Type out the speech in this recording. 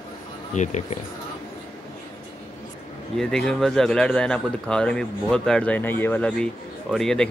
ये देखें, ये देखें बस अगला डिज़ाइन आपको दिखा रहे हैं, बहुत प्यारा डिज़ाइन है ये वाला भी। और ये देखें।